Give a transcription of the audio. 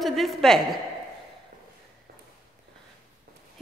To this bed.